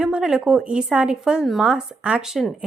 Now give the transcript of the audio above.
అభిమానులకు ఈసారి full mass action.